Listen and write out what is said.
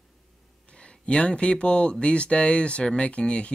Young people these days are making a